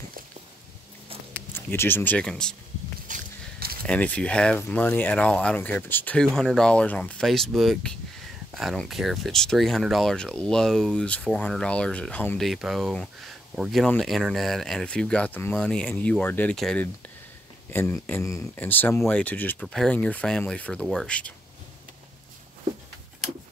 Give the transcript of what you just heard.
Get you some chickens. And if you have money at all, I don't care if it's $200 on Facebook. I don't care if it's $300 at Lowe's, $400 at Home Depot, or get on the internet. And if you've got the money and you are dedicated in some way to just preparing your family for the worst.